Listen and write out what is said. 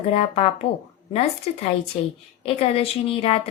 સઘળા પાપો નષ્ટ થાય છે. એકાદશીની રાત.